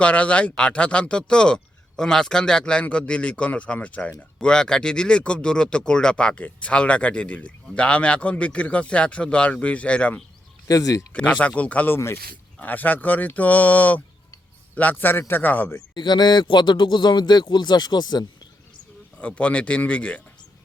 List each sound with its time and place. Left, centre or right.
0.0 s speech: centre
10.7 s speech: left
11.1 s speech: left
11.9 s speech: left
12.5 s speech: left
16.0 s speech: left
19.2 s speech: left